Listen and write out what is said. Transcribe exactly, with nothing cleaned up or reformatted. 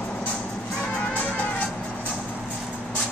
(no speech)